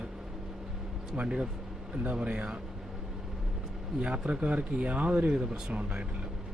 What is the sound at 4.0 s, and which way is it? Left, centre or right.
A man's voice, right.